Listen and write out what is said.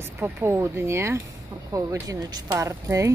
Jest popołudnie, około godziny 4.